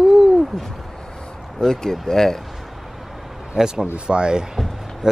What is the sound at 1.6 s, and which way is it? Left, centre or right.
Speech, centre.